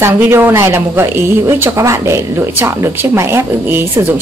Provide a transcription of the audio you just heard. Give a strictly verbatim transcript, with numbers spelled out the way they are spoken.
Rằng video này là một gợi ý hữu ích cho các bạn để lựa chọn được chiếc máy ép ưng ý sử dụng.